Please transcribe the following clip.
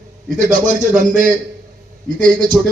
इथे डबरचे धंदे, इथे इथे छोटे.